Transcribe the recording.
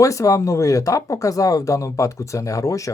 Ось вам новий етап показав, в даному випадку це не гроші.